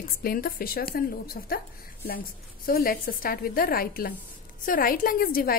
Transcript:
Explain the fissures and lobes of the lungs. So let's start with the right lung. So right lung is divided.